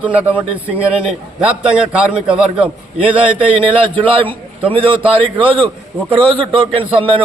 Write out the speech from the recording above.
ఉన్నటువంటి సింగరేణి వ్యాప్తంగా కార్మిక వర్గం ఏదైతే ఈ నెల జూలై 9వ తారీఖు రోజు ఒకరోజు టోకెన్ సమ్మెను.